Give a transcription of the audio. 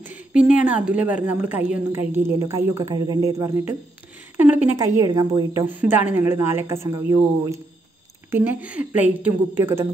പിന്നെയാണ് അതുല പറഞ്ഞത് നമ്മൾ കൈയൊന്നും കഴുകിയില്ലല്ലോ, കൈയൊക്കെ കഴുകണ്ടേ എന്ന് പറഞ്ഞിട്ട് ഞങ്ങൾ പിന്നെ കൈ കഴുകാൻ പോയിട്ടോ. ഇതാണ് ഞങ്ങൾ നാലക്ക സംഘം. യോയ്. പിന്നെ പ്ലേറ്റും കുപ്പിയൊക്കെ തന്നു.